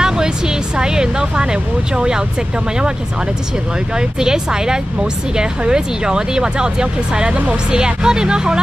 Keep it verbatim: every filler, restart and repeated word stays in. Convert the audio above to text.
每次洗完都翻嚟污糟又積噶嘛，因為其實我哋之前旅居自己洗咧冇事嘅，去嗰啲自助嗰啲或者我自己屋企洗咧都冇事嘅。不過點都好啦。